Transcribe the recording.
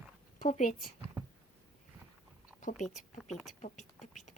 Popit. Popit, popit, popit, popit.